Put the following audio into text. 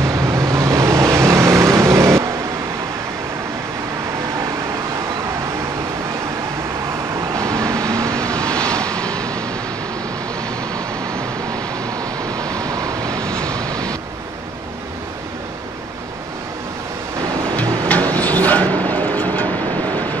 (no speech)